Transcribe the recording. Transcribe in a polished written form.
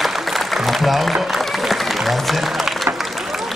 Un applauso, grazie.